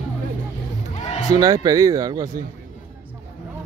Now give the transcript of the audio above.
Es una despedida, algo así.